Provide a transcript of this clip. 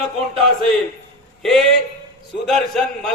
कोणता असेल? हे सुदर्शन.